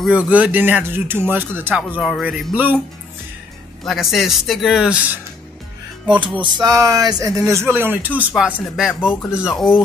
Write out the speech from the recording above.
Real good. Didn't have to do too much because the top was already blue. Like I said, stickers, multiple sides, and then there's really only two spots in the Batboat because this is an old